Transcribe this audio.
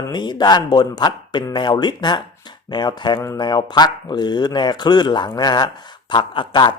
นี้ด้านบนพัดเป็นแนวลิดนะฮะแนวแทงแนวพักหรือแนวคลื่นหลังนะฮะผลักอากาศ